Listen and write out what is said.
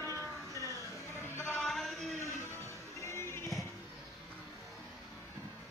Kembali.